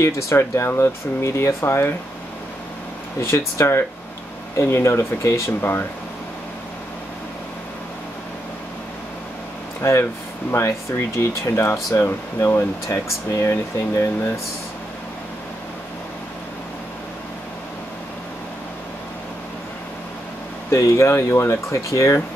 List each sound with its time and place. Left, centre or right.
0.0 s speech: left
3.2 s speech: left
5.6 s speech: left
9.8 s speech: left
20.7 s speech: left